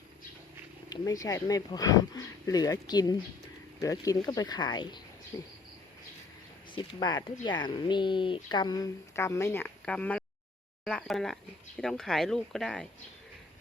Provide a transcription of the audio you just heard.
ไม่ใช่ไม่พอ เหลือกิน เหลือกินก็ไปขาย 10 บาททุกอย่างมีกำกำไหมเนี่ยกำมะละมะละไม่ต้องขายลูกก็ได้